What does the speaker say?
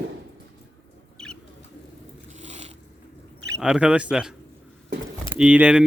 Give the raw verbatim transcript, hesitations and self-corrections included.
Arkadaşlar, iyilerin.